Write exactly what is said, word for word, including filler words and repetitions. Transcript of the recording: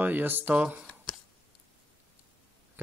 Jest to.